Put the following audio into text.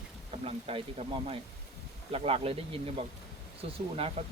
กำลังใจที่เขามอบให้ หลัก ๆ เลยได้ยินกันบอกสู้ๆนะเขา